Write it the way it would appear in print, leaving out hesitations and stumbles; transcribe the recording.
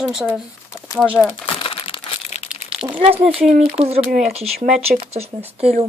Sobie może w następnym filmiku zrobimy jakiś meczyk, coś w tym stylu.